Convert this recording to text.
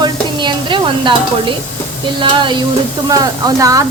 ಹಾಕೊಳ್ತೀನಿ ಅಂದರೆ ಒಂದು ಹಾಕ್ಕೊಳ್ಳಿ, ಇಲ್ಲ ಇವರು ತುಂಬ ಒಂದು 6.